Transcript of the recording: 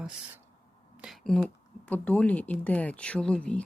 Ну, по долі іде чоловік.